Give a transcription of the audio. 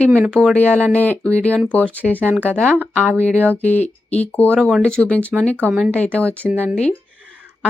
మినప వడియాలనే వీడియోని పోస్ట్ చేశాను కదా, ఆ వీడియోకి ఈ కూర వండి చూపించమని కామెంట్ అయితే వచ్చిందండి.